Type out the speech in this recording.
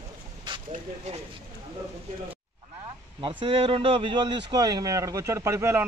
Nursery దగ్గర ఉండు, visual తీసుకో. ఇంక మేము అక్కడికి వచ్చాడు పడిపోయేలా.